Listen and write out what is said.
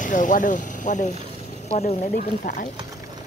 Rồi qua đường, qua đường, qua đường để đi bên phải.